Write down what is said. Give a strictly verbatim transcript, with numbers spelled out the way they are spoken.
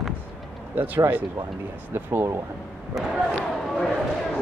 That's right. This is one, yes, the floor one.